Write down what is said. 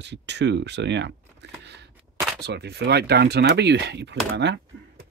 32, so yeah. So if you like Downton Abbey, you probably like that.